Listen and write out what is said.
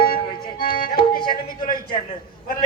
ठरवायचे. त्या उद्देशाने मी तुला विचारलं पण.